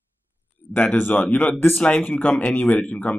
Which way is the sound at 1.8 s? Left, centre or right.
Left.